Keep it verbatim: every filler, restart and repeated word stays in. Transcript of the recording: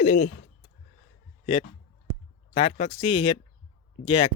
หนึ่ง เฮ็ด ตัดผักชีเฮ็ด แยก